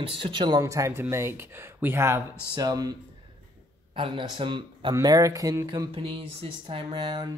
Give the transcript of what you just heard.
Such a long time to make. We have some, I don't know, some American companies this time round.